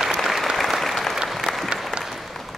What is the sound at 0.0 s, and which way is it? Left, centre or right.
Applause, centre.